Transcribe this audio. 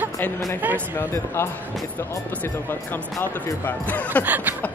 And when I first smelled it, it's the opposite of what comes out of your butt.